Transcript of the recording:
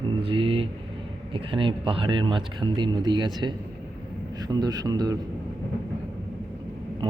যে এখানে পাহাড়ের মাঝখান দিয়ে নদী গেছে, সুন্দর সুন্দর।